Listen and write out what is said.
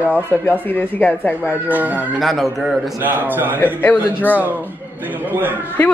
You all, so if you all see this, he got attacked by a drone. Nah, I mean, not no girl. This is a drone. Nah, I'm telling you, It was a drone. Think I'm playing. He was.